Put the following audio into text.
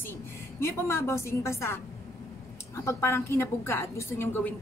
Ngayon po mga bossing, basta kapag parang kinabog ka at gusto nyong gawin